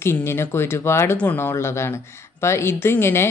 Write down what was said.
സ്കിന്നിനൊക്കെ ഒരുപാട് ഗുണമുള്ളതാണ്. അപ്പം ഇതിങ്ങനെ.